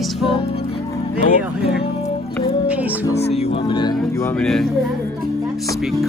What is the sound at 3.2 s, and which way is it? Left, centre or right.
Speech, centre.